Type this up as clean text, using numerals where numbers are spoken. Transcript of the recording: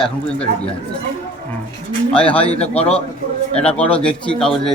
এখন পর্যন্ত রেডি হয়নি। হয় হয় এটা করো, এটা করো, দেখছি কাগজে।